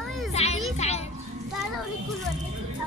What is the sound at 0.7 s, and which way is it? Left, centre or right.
Speech, centre.